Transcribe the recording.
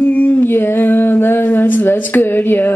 Yeah, that's good, yeah.